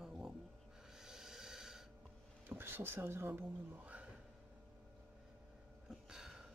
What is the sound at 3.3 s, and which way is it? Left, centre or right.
Speech, right.